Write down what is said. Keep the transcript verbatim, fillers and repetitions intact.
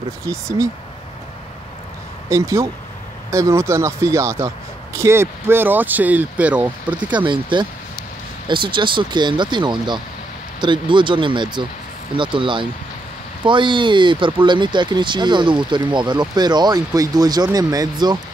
Fichissimi. E in più è venuta una figata, che però c'è il però. Praticamente è successo che è andato in onda tre, due giorni e mezzo, è andato online. Poi per problemi tecnici abbiamo dovuto rimuoverlo, però in quei due giorni e mezzo.